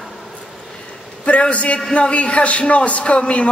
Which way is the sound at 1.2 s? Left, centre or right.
Left.